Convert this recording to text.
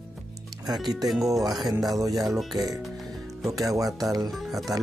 Aquí tengo agendado ya lo que hago a tal